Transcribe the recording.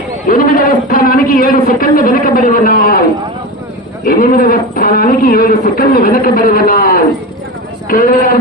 ఎనిమిదవ స్థానానికి 7 సెకండ్లు వెనకబడి ఉన్నాయి. ఎనిమిదవ స్థానానికి 7 సెకండ్లు వెనకబడి ఉన్నాయి. కేవీఆర్.